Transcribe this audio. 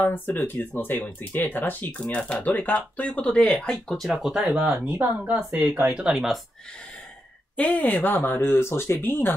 関する記述の正誤について正しい組み合わせはどれかということで、はい、こちら答えは2番が正解となります。A は丸、そして B なん